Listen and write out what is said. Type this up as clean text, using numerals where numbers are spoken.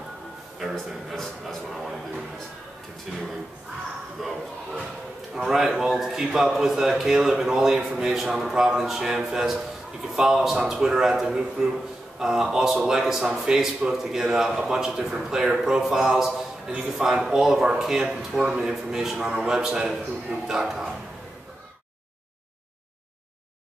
Everything. That's what I want to do, is continually develop to play. All right, well, keep up with Caleb and all the information on the Providence Jam Fest. You can follow us on Twitter at The Hoop Group. Also, like us on Facebook to get a bunch of different player profiles. And you can find all of our camp and tournament information on our website at hoopgroup.com.